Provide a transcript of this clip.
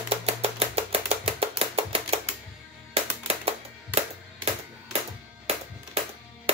(no speech)